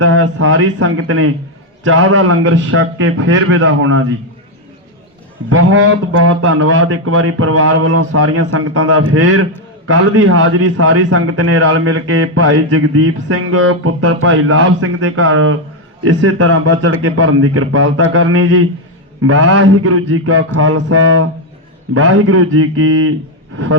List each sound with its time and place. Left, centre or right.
0.0 s a man's voice: right
5.5 s a man's voice: right